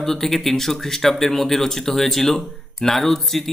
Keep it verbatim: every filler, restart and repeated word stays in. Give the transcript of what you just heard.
থেকে তিনশো খ্রিস্টাব্দের মধ্যে রচিত হয়েছিল। নারদ স্মৃতি।